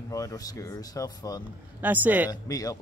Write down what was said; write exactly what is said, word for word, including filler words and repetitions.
Ride our scooters, have fun. That's it. Uh, meet up.